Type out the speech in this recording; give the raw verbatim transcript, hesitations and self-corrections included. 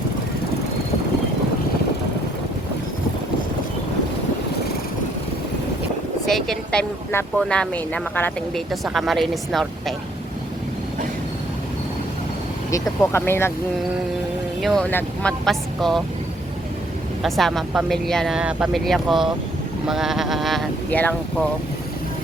Second time na po namin na makarating dito sa Camarines Norte. Dito po kami nag new, nag magpasko kasama ang pamilya na pamilya ko, mga biyanan ko.